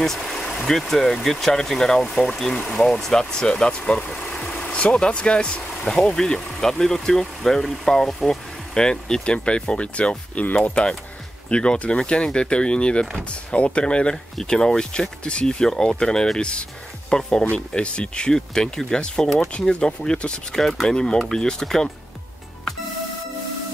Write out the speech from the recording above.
Good charging around 14 volts, that's perfect. So that's, guys, the whole video. That little tool, very powerful, and it can pay for itself in no time. You go to the mechanic, they tell you you need an alternator. You can always check to see if your alternator is performing as it should. Thank you guys for watching us. Don't forget to subscribe, many more videos to come.